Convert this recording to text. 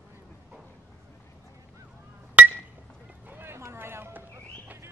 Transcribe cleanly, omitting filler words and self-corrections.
Come on, Rhino.